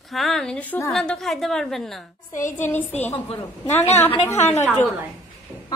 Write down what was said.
খান, এটা শুকনা তো খাইতে পারবেন না। এই যে নিছি। না না, আপনি খান ওইটুকু।